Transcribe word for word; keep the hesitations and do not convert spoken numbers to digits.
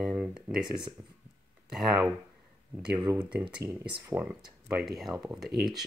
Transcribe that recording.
And this is how the root dentine is formed by the help of the H.